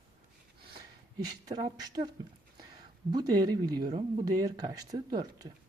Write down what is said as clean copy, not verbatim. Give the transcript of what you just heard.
Eşittir 64 mü? Bu değeri biliyorum. Bu değer kaçtı? 4'tü.